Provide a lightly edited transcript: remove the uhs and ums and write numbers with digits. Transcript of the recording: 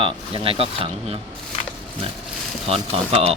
ยังไงก็ขลังเนาะ นะถอนของก็ออก